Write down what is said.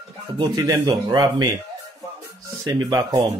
A good thing dem do, rob me. Send me back home.